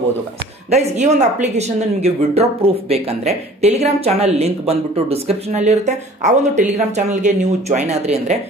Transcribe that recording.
Guys. ಈ ಒಂದು application ನಿಮಗೆ ವಿಡ್ರಾ ಪ್ರೂಫ್ ಬೇಕಂದ್ರೆ Telegram channel link ಬಂದ್ಬಿಟ್ಟು ಡಿಸ್ಕ್ರಿಪ್ಷನ್ ಅಲ್ಲಿ ಇರುತ್ತೆ. ಆ ಒಂದು ಟೆಲಿಗ್ರಾಮ್ ಚಾನಲ್ಗೆ ನೀವು ಜಾಯ್ನ್ ಆದ್ರಿ ಅಂದ್ರೆ